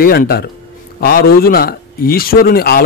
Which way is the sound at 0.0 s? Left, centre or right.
Left.